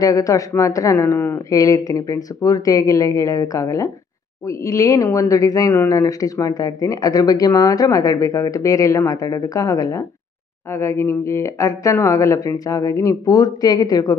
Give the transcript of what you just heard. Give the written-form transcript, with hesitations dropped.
ಆಗುತ್ತೋ ಅಷ್ಟು ಮಾತ್ರ ನಾನು ಹೇಳಿರ್ತೀನಿ ಫ್ರೆಂಡ್ಸ್, ಪೂರ್ತಿಯಾಗೆಲ್ಲ ಹೇಳೋದಕ್ಕಾಗಲ್ಲ. ಇಲ್ಲೇನು ಒಂದು ಡಿಸೈನು ನಾನು ಸ್ಟಿಚ್ ಮಾಡ್ತಾ ಇರ್ತೀನಿ, ಅದ್ರ ಬಗ್ಗೆ ಮಾತ್ರ ಮಾತಾಡಬೇಕಾಗುತ್ತೆ, ಬೇರೆ ಎಲ್ಲ ಮಾತಾಡೋದಕ್ಕೆ ಆಗಲ್ಲ. ಹಾಗಾಗಿ ನಿಮಗೆ ಅರ್ಥನೂ ಆಗಲ್ಲ ಫ್ರೆಂಡ್ಸ್. ಹಾಗಾಗಿ ನೀವು ಪೂರ್ತಿಯಾಗಿ ತಿಳ್ಕೊ.